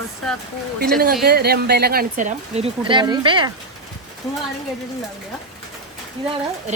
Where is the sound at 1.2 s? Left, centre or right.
Right; by 3.5 s centre.